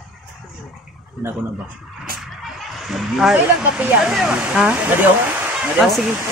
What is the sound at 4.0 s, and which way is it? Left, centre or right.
Speech, centre.